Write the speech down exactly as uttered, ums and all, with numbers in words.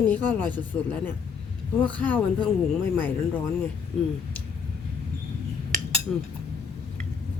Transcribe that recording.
นี้ก็อร่อยสุดๆแล้วเนี่ย เพราะว่าข้าวมันเพิ่งหุงใหม่ๆร้อนๆไง อืม อืม